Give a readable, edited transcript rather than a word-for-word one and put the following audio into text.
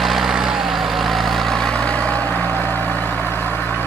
(no speech)